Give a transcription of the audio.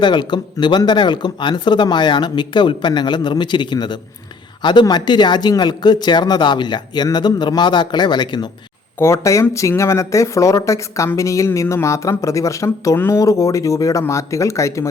കൾക്കും നിബന്ധനകൾക്കും അനുസൃതമായാണ് മിക്ക ഉൽപ്പന്നങ്ങളും നിർമ്മിച്ചിരിക്കുന്നത്. അത് മറ്റ് രാജ്യങ്ങൾക്ക് ചേർന്നതാവില്ല എന്നതും നിർമ്മാതാക്കളെ വലയ്ക്കുന്നു. കോട്ടയം ചിങ്ങവനത്തെ ഫ്ലോറടെക്സ് കമ്പനിയിൽ നിന്ന് മാത്രം പ്രതിവർഷം 90 കോടി രൂപയുടെ മാറ്റുകൾ കയറ്റുമതി.